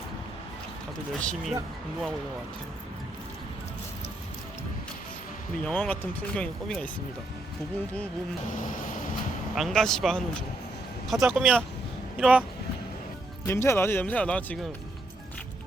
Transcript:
다들 열심히 운동하고 있는 것 같아요. 우리 영화 같은 풍경에 꼬미가 있습니다. 부부부붐. 안가시바 하는 중. 가자, 꼬미야. 이리 와. 냄새가 나지, 냄새가 나 지금.